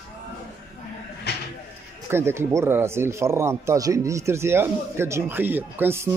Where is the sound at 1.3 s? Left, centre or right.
Left.